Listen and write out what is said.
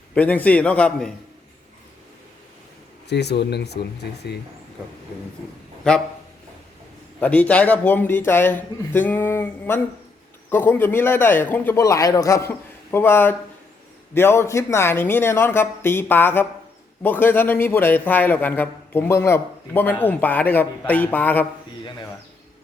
เป็นจังซี่เนาะครับนี่ 401044 ครับเป็นจังซี่ครับแต่ดีใจครับผมดีใจ ถึงมันก็คงจะมีรายได้คงจะบ่หลายหรอกครับ เพราะว่าเดี๋ยวคลิปหน้านี่มีแน่นอนครับ ตีปลาครับบ่เคยท่านได้มีผู้ใดทายแล้วกันครับ ผมเบิ่งแล้วบ่แม่นอุ้มปลาเด้ครับ ตีปลาครับ ตีจังไดวะ